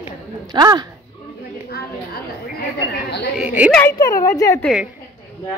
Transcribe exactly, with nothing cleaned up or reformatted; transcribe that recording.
ಆ ಇನ್ನು ಆಯ್ತಾರ ರಜೆ ಆತೆ.